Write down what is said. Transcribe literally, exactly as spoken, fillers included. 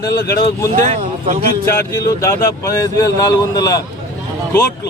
నెలల గడవక ముందే విద్యుత్ ఛార్జీలు దాదాపు పదహైదు వేల నాలుగు వందల కోట్లు.